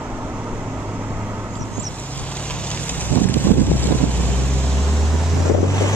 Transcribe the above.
(no speech)